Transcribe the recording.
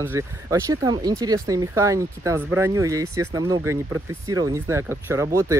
Вообще там интересные механики, там с броней я, естественно, много не протестировал, не знаю, как что работает.